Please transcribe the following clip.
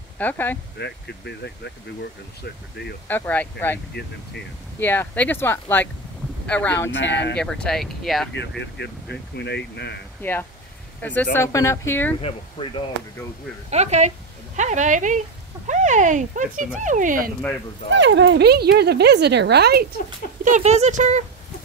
Okay. That could be worked as a separate deal. Oh, right, right. To get them 10. Yeah, they just want like around 10, give or take. Yeah. It'd get between 8 and 9. Yeah. Does this open up here? We have a free dog that goes with it. Okay. Hey, baby. Hey, what you doing? That's the neighbor's dog. Hey, baby. You're the visitor, right? The visitor?